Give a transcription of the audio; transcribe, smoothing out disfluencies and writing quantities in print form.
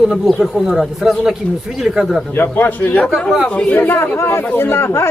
Блок Верховной Раде. Сразу накинулись. Видели, как драка была? Я бачу, як Только правду. І нога, і нога.